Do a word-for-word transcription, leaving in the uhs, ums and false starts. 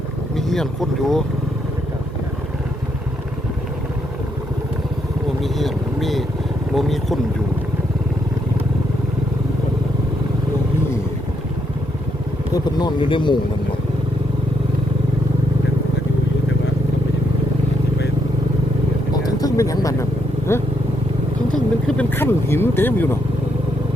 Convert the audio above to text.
มีเฮียนคนอยู่ บ่มีเฮียนมีบ่มีคนอยู่ บ่มี เพิ่นเพิ่นนอนอยู่ในมุ้งนั่นบ่ แต่ก็อยู่อยู่แต่ว่าเขาไปอยู่ไป เอาทั้งๆเป็นหยังบัดนั่นฮะ ทั้งๆมันคือเป็นขั้นหินเต็มอยู่เนาะ